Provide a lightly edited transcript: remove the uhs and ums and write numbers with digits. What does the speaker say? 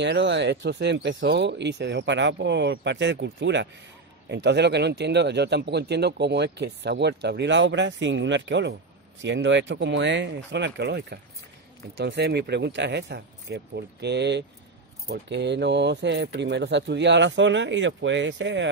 Esto se empezó y se dejó parado por parte de cultura. Entonces lo que no entiendo, yo tampoco entiendo cómo es que se ha vuelto a abrir la obra sin un arqueólogo, siendo esto como es zona arqueológica. Entonces mi pregunta es esa, que por qué no primero se ha estudiado la zona y después se